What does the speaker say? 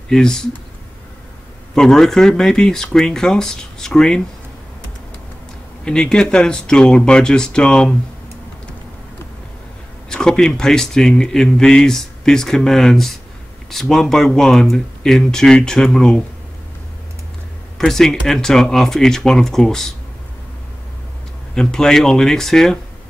Is Voroku, maybe? Screencast? Screen? And you get that installed by just copy and pasting in these commands just one by one into terminal, pressing enter after each one, of course, and PlayOnLinux here.